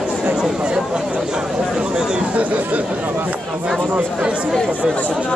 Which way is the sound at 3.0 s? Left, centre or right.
Right.